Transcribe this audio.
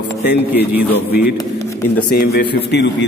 10 kgs of wheat. In the same way, 50 rupees.